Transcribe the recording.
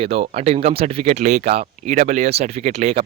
లేదో, అంటే income certificate లేక, ఈడబ్ల్యూఎస్ సర్టిఫికేట్ లేక.